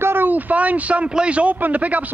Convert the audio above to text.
Got to find someplace open to pick up some.